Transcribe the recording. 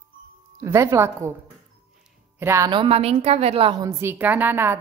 Ve vlaku. Ráno maminka vedla Honzíka na.